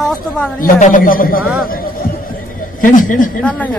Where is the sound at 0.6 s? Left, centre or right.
Left.